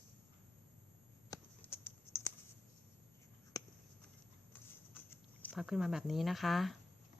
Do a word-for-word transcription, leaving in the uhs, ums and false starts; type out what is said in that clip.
พับขึ้นมาแบบนี้นะคะ